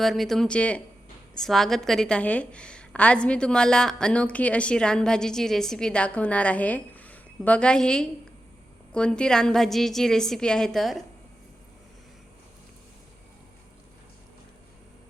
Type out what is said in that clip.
मी तुमचे स्वागत करीत आहे. आज मी तुम्हाला अनोखी अशी रानभाजीची रेसिपी दाखवणार आहे. बघा ही कोणती रानभाजीची रेसिपी आहे तर.